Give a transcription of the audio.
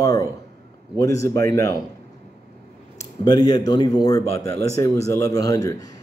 What is it by now? Better yet, don't even worry about that. Let's say it was 1100.